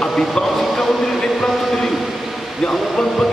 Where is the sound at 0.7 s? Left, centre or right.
Centre.